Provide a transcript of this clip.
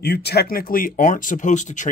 You technically aren't supposed to